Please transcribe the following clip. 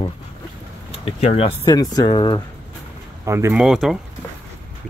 It carry a sensor on the motor.